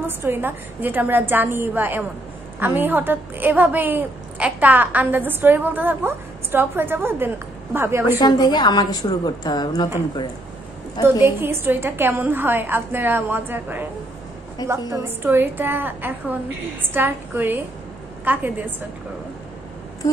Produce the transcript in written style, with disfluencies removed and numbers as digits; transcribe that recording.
Story না যেটা আমরা জানি বা এমন। আমি হঠাৎ এভাবেই একটা আন্দাজে স্টোরি বলতে থাকবো, স্টপ হয়ে যাবো, দেন ভাবি আবার ওইখান থেকে আমাকে শুরু করতে হবে নতুন করে। তো দেখি স্টোরিটা কেমন হয়, আপনারা মজা করেন। তো স্টোরিটা এখন স্টার্ট করি। কাকে দিয়ে স্টার্ট করব?